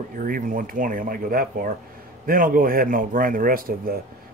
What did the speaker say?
or even 120. I might go that far. Then I'll go ahead and I'll grind the rest of the